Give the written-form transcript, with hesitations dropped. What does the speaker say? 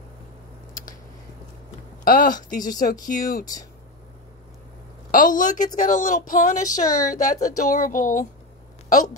Oh, these are so cute. Oh, look, it's got a little Punisher. That's adorable. Oh,